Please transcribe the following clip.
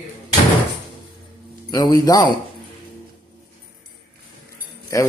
And we don't.